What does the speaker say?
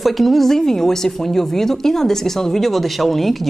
Foi que nos enviou esse fone de ouvido e na descrição do vídeo eu vou deixar o link de